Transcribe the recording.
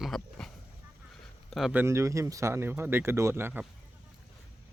ครับ ถ้าเป็นอยู่หิมสานี่พอได้กระโดดแล้วครับ